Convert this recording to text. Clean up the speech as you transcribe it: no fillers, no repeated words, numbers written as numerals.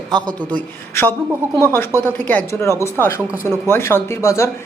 আহত দুই। সাব্রুম মহকুমা হাসপাতাল থেকে একজনের অবস্থা আশঙ্কাজনক হওয়ায় শান্তির বাজার।